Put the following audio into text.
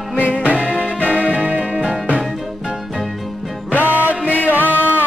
Me. Rock me.